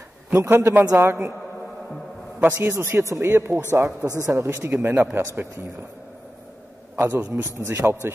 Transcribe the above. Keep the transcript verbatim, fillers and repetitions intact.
Nun könnte man sagen, was Jesus hier zum Ehebruch sagt, das ist eine richtige Männerperspektive. Also müssten sich hauptsächlich